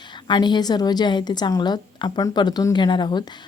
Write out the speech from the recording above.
आणि हे सर्व जे आहे ते चांगलं आपण परतून घेणार आहोत.